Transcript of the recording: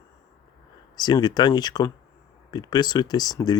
Всім вітанечко. Підписуйтесь, дивіться.